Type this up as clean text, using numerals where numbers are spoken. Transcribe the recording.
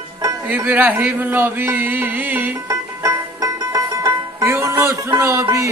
Ibrahim Nabi, Yunus Nabi.